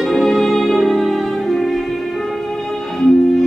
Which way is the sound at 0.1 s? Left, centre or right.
Centre.